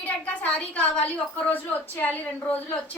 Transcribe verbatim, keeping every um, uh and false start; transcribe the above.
Immediate గా శారీ కావాలి, ఒక్క రోజులో వచ్చేయాలి, రెండు రోజుల్లో వచ్చేయాలి.